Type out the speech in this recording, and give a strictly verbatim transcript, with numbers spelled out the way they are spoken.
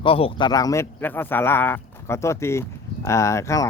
ก็ หก ตารางเมตร แล้วก็ศาลาขอโทษทีอ่าข้างหลัง